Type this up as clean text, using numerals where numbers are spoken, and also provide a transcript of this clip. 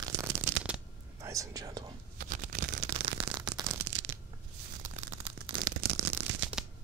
Nice and gentle.